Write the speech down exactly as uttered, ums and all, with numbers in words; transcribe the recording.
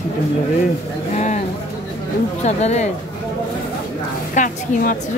হ্যাঁ, রূপচাঁদা রে, কাচকি মাছ।